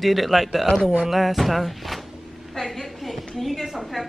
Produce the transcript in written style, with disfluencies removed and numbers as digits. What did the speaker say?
Did it like the other one last time. Hey, can you get some pepper?